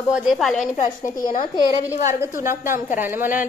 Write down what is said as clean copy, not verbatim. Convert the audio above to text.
අවබෝධයේ පළවෙනි ප්‍රශ්නේ තියෙනවා තේරවිලි වර්ග තුනක් නම් කරන්න. මොනවද?